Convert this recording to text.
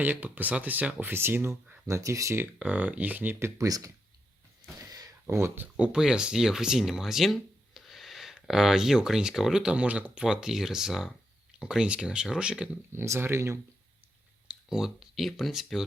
Як підписатися офіційно на ті всі їхні підписки. От, у PS є офіційний магазин, є українська валюта, можна купувати ігри за українські наші грошики, за гривню. От, і, в принципі,